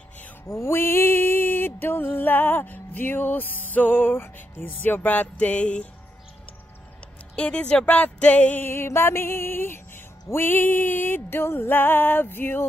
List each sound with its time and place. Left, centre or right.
0.5 s mantra: left
4.6 s music: left
7.3 s speech: left
8.5 s mantra: left
10.3 s music: left